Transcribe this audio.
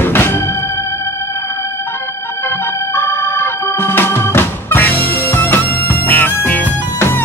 (no speech)